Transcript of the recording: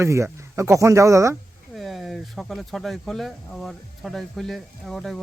বিঘা। কখন যাও দাদা? সকালে 6টায় খোলে, আবার 6টায় খুলে 11টায়।